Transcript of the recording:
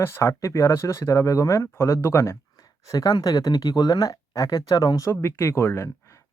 60টি পেয়ারা ছিল সিতারা বেগমের ফলের দোকানে, সেখান থেকে তিনি কী করলেন না 1/4 অংশ বিক্রি করলেন।